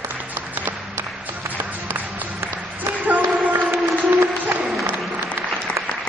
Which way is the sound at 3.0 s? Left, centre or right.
Right.